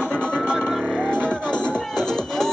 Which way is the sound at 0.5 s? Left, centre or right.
Centre.